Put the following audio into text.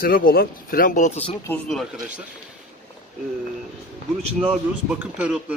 Sebep olan fren balatasının tozudur arkadaşlar. Bunun için ne yapıyoruz? Bakım periyotları.